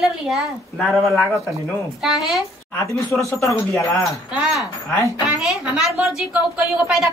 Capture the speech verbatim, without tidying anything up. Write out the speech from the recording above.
लिया। ना रवा लागत नि नु। काहे? आदमी सोलह सत्रह को बियाला। का? आय। काहे? हमार मर्जी को कहियो को पैदा।